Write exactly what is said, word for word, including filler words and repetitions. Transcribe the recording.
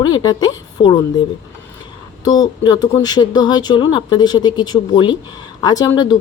এটাতে ফোড়ন দেবে। তো যতক্ষণ সেদ্ধ হয় চলুন আপনাদের সাথে কিছু বলি। আজ আমরা দু।